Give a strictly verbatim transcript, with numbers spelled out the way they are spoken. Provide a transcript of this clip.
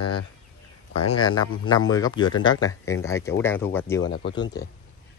Khoảng năm năm mươi gốc dừa trên đất nè. Hiện tại chủ đang thu hoạch dừa nè cô chú anh chị.